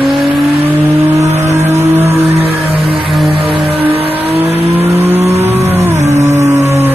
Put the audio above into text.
(no speech)